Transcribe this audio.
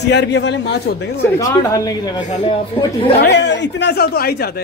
CRPF वाले माँ चोद देंगे। कहाँ ढालने की जगह साले आप। अरे इतना सा तो आ ही जाता है।